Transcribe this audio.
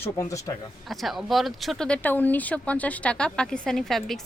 150 টাকা। আচ্ছা, বড় ছোটদেরটা 1950 টাকা, পাকিস্তানি ফ্যাব্রিক্স।